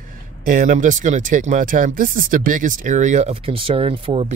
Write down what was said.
And I'm just going to take my time. This is the biggest area of concern for